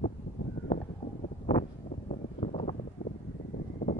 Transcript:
(no speech)